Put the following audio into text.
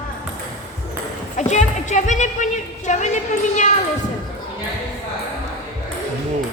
А чи ви не помінялися? Ну.